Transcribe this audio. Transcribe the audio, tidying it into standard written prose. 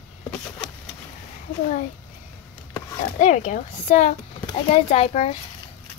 How do I? Oh, there we go. So I got a diaper.